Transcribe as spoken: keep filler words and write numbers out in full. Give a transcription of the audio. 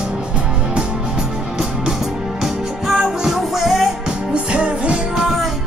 And I went away with her in mind.